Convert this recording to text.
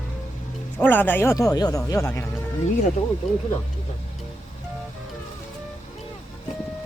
올라간다. 요도, 요도, 요도 해라, 요도. 이게는 조금 주자. 일단.